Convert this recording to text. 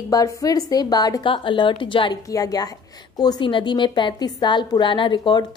एक बार फिर से बाढ़ का अलर्ट जारी किया गया है। कोसी नदी में 35 साल पुराना रिकॉर्ड।